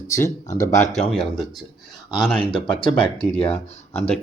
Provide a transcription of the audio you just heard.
அந்த பாக்டீரியாவும் இறந்துருச்சு. ஆனால் இந்த பச்சை பாக்டீரியா அந்த